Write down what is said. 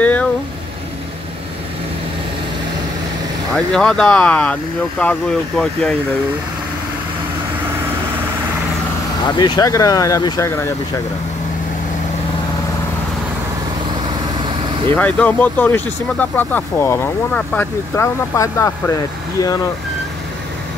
Eu. Vai de rodar. No meu caso eu tô aqui ainda, viu? A bicha é grande, a bicha é grande, a bicha é grande. E vai dois motoristas em cima da plataforma. Um na parte de trás, um na parte da frente, guiando.